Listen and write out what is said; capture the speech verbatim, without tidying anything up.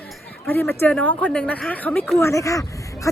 พอดีมาเจอน้องคนหนึ่งนะคะ เขาไม่กลัวเลยค่ะเขา